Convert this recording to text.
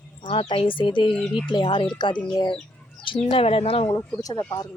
ஆனால் தயவுசெய்து வீட்டில் யாரும் இருக்காதீங்க. சின்ன வேலை இருந்தாலும் உங்களுக்கு பிடிச்சத பாருங்கள்.